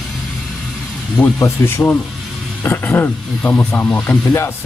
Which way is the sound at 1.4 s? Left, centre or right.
Left.